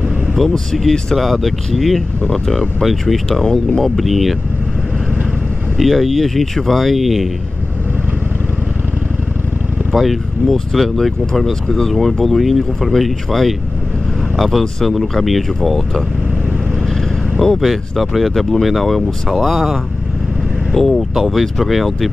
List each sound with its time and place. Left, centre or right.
0.5 s speech: centre
1.1 s speech: centre
3.3 s speech: centre
3.9 s speech: centre
5.8 s speech: centre
9.9 s speech: centre
17.6 s speech: centre